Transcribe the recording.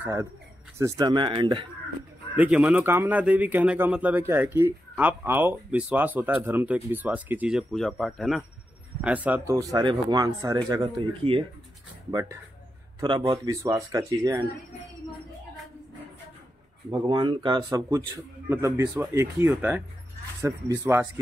शायद सिस्टम है। एंड देखिए मनोकामना देवी कहने का मतलब है क्या है कि आप आओ, विश्वास होता है, धर्म तो एक विश्वास की चीज़ है, पूजा पाठ है ना, ऐसा तो सारे भगवान सारे जगह तो एक ही है, बट थोड़ा बहुत विश्वास का चीज़ है। एंड भगवान का सब कुछ मतलब विश्वास एक ही होता है, सब विश्वास की।